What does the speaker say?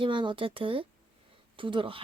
하지만 어쨌든 두도록.